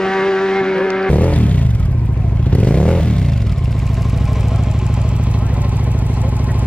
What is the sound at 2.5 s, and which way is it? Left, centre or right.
Vehicle, left.